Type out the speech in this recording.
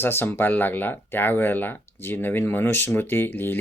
संपायला लागला त्यावेळेला जी नवीन मनुस्मृती लिहिली.